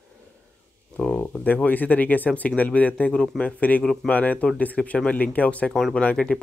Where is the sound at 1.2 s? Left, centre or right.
Left.